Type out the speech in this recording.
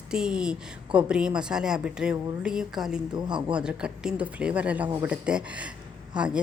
ಕೊಬ್ಬರಿ ಮಸಾಲೆ ಆಗಿಬಿಟ್ರೆ ಹುರುಳಿ ಕಾಳಿಂದು ಹಾಗೂ ಅದರ ಕಟ್ಟಿಂದು ಫ್ಲೇವರೆಲ್ಲ ಹೋಗ್ಬಿಡುತ್ತೆ. ಹಾಗೆ.